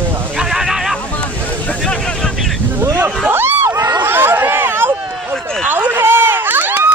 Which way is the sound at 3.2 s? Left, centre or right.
Right.